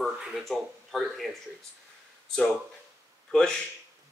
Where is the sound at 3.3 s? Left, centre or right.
Centre.